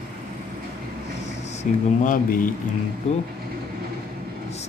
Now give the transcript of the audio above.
Sigma b into.